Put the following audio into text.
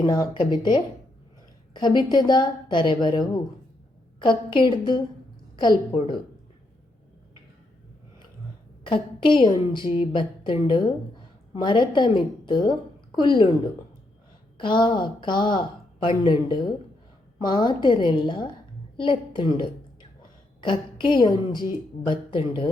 ಕಬಿತೆ. ಕಬಿತೆದ ತರೆಬರವು ಕಕ್ಕೆಡ್ದ್ ಕಲ್ಪೊಡು. ಕಕ್ಕೆಯೊಂಜಿ ಬತ್ತ್ಂಡ್ ಮರತ ಮಿತ್ತ್ ಕುಲ್ಲುಂಡು. ಕಾ ಕಾ ಪಂಡ್ಂಡ್ ಮಾತೆರೆನ್ಲ ಲೆತ್ತ್ಂಡ್. ಕಕ್ಕೆಯೊಂಜಿ ಬತ್ತ್ಂಡ್.